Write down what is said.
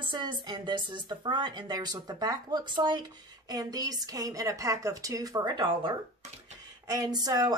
And this is the front, and there's what the back looks like. And these came in a pack of 2 for $1. And so